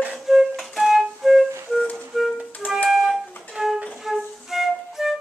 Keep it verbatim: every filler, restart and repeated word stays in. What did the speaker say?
(no speech)